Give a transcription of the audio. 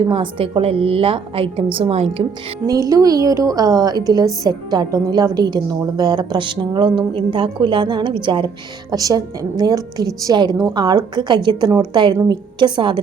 മാസത്തേക്കുള്ള എല്ലാ ഐറ്റംസും വാങ്ങിക്കും. നിലു ഈ ഒരു ഇതിൽ സെറ്റാട്ടോ. നിലു അവിടെ ഇരുന്നോളും, വേറെ പ്രശ്നങ്ങളൊന്നും ഉണ്ടാക്കില്ല എന്നാണ് വിചാരം. പക്ഷെ നേർ തിരിച്ചായിരുന്നു, ആൾക്ക് കയ്യെത്തണോടത്തായിരുന്നു മിക്ക സാധനം.